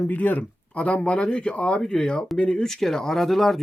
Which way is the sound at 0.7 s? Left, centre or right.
Left.